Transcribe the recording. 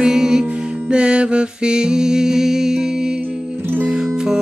Never fear.